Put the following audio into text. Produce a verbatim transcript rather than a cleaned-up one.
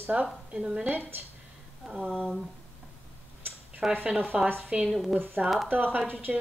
Up in a minute. Um, triphenylphosphine without the hydrogen.